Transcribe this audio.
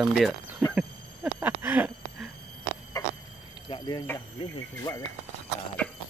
Ambil. Jak dia yang jaleh, cuba dah.